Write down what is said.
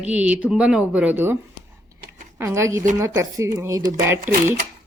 ತುಂಬ ನೋವು ಬರೋದು. ಹಂಗಾಗಿ ಇದನ್ನು ತರಿಸಿದ್ದೀನಿ. ಇದು ಬ್ಯಾಟ್ರಿ.